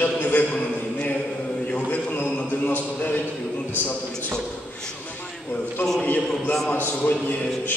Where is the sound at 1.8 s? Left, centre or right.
Left.